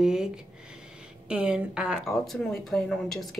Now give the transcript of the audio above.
Wig, and I ultimately plan on just